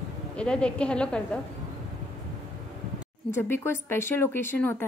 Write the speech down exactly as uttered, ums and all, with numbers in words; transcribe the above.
इधर देख के हेलो कर दो। जब भी कोई स्पेशल ओकेशन होता है।